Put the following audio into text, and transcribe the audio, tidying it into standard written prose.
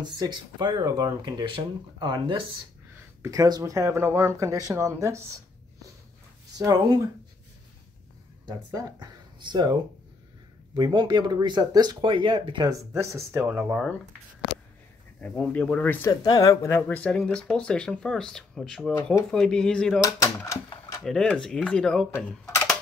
6 fire alarm condition on this because we have an alarm condition on this. So that's that. So we won't be able to reset this quite yet because this is still an alarm. I won't be able to reset that without resetting this pull station first, which will hopefully be easy to open. It is easy to open.